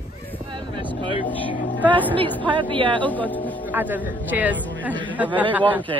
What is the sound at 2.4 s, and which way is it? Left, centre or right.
Speech, right.